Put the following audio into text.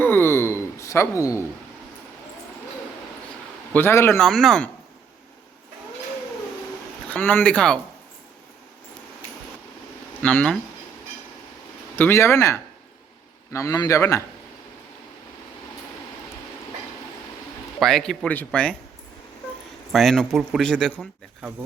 সাবু কোথায় গেল? নমনম নমনম দেখাও। নমনম তুমি যাবে না? নমনম যাবে না? পায়ে কি পড়েছে? পায়ে পায়ে নপুর পড়েছে, দেখুন দেখাবো।